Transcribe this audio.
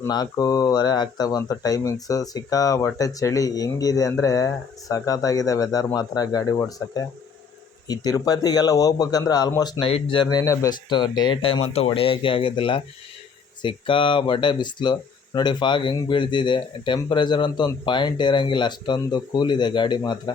4:30 ಆಗ್ತಾ ಬಂತು ಟೈಮಿಂಗ್ಸು. ಸಿಕ್ಕಾಪಟ್ಟೆ ಚಳಿ ಹೆಂಗಿದೆ ಅಂದರೆ ಸಖತ್ತಾಗಿದೆ ವೆದರ್ ಮಾತ್ರ ಗಾಡಿ ಓಡ್ಸೋಕ್ಕೆ. ಈ ತಿರುಪತಿಗೆಲ್ಲ ಹೋಗ್ಬೇಕಂದ್ರೆ almost night ಜರ್ನಿನೇ best. Day time ಅಂತೂ ಹೊಡೆಯೋಕ್ಕೆ ಆಗೋದಿಲ್ಲ, ಸಿಕ್ಕಾಪಟ್ಟೆ ಬಿಸಿಲು. ನೋಡಿ, ಫಾಗ್ ಹೆಂಗೆ ಬೀಳ್ತಿದೆ. ಟೆಂಪ್ರೇಚರ್ ಅಂತೂ ಒಂದು ಪಾಯಿಂಟ್ ಇರೋಂಗಿಲ್ಲ, ಅಷ್ಟೊಂದು ಕೂಲ್ ಇದೆ ಗಾಡಿ ಮಾತ್ರ.